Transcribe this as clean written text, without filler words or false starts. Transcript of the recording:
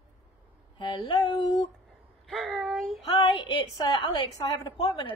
Hello. Hi. Hi, it's Alex. I have an appointment at